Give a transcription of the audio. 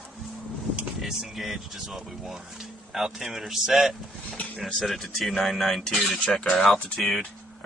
Disengaged is what we want. Altimeter set. We're going to set it to 2992 to check our altitude.